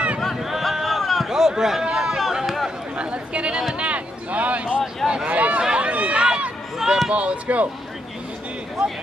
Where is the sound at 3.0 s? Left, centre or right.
Right.